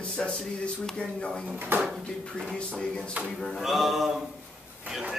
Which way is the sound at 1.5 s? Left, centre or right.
Right.